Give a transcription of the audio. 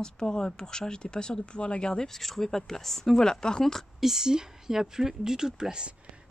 Transport pour chat, j'étais pas sûre de pouvoir la garder parce que je trouvais pas de place. Donc voilà, par contre ici, il n'y a plus du tout de place.